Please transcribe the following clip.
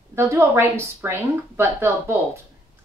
They'll do all right in spring, but they'll bolt.